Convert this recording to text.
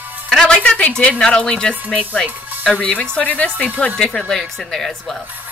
And I like that they did not only just make like a remix for this, they put different lyrics in there as well.